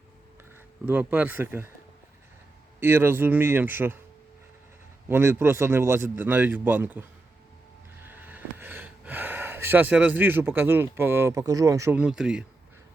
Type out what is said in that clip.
Два персика. І розуміємо, що вони просто не влазять навіть в банку. Зараз я розріжу, покажу вам, що внутрі.